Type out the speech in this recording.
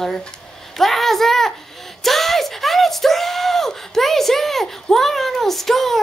But as it dies, and it's through! Base hit! 1 run will score.